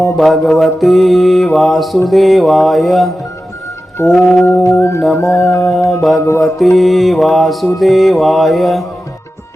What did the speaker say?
भगवते वासुदेवाय। ॐ नमो भगवते वासुदेवाय।